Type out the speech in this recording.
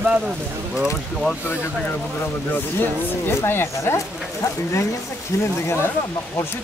Menga qara, uylangansa kelin deganlar, man.